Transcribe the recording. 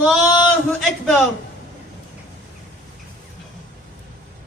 Allahu Ekber.